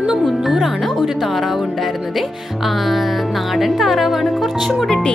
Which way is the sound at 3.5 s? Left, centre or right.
Centre.